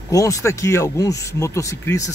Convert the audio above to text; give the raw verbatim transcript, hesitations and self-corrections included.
Consta que alguns motociclistas